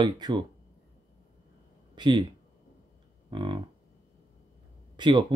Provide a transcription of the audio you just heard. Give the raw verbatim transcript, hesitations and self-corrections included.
Q, P, 어, P가.